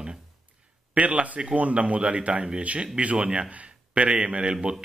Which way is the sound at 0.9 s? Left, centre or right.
Right.